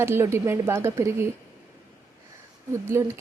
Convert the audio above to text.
వారిలో డిమాండ్ బాగా పెరిగి వృద్ధిలోనికి.